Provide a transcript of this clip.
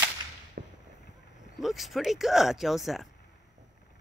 Looks pretty good, Joseph.